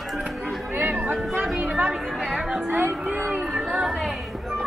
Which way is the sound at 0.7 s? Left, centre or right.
Right.